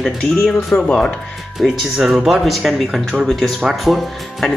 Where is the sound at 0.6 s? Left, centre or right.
Left.